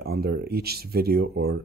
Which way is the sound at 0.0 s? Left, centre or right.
Right.